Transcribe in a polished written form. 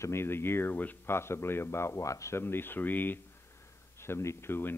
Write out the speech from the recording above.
To me, the year was possibly about, what, 73, 72 in